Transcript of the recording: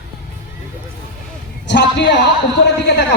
ছাত্রীরা উপরের দিকে তাকাও।